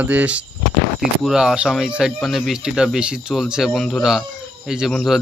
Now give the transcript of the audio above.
বাংলাদেশ, ত্রিপুরা, আসাম এই সাইড পানে বৃষ্টিটা বেশি চলছে বন্ধুরা। এই যে বন্ধুরা।